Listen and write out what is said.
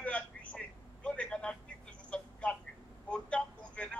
A triché. Toleka na article 64, au temps convenable.